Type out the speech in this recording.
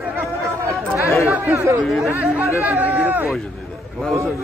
Ey, büyüğüne büyüğüne büyüğüne koydu dedi.